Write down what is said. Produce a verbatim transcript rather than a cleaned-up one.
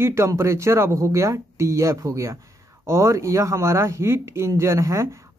Temperature अब हो गया टी एफ हो गया, और यह हमारा हीट इंजन है।